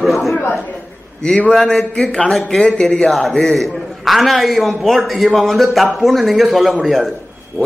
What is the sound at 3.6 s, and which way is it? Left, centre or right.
A man's voice, centre.